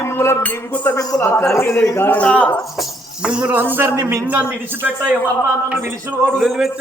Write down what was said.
మిమ్మల్ని మింగుతా, మిమ్మల్ని అందరినీ మింగుతా, మిమ్మల్ని అందరినీ మింగంది విడిచిపెట్ట. ఎవర్రా నన్ను పిలిచినోడు?